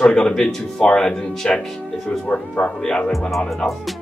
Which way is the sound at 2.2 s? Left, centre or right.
Left.